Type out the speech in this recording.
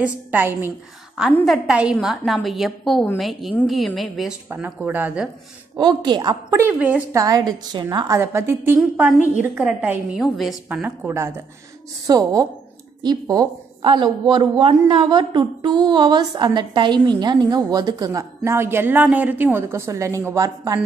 Is timing. அந்த டைமை நம்ம எப்போவுமே எங்கேயுமே வேஸ்ட் பண்ணக்கூடாது. ஓகே, அப்படி வேஸ்ட் ஆயிடுச்சுன்னா அதை பற்றி திங்க் பண்ணி இருக்கிற டைமையும் வேஸ்ட் பண்ணக்கூடாது. ஸோ இப்போது அதில் ஒரு 1 hour to 2 hours அந்த டைமிங்கை நீங்கள் ஒதுக்குங்க. நான் எல்லா நேரத்தையும் ஒதுக்க சொல்ல, நீங்கள் ஒர்க் பண்ண.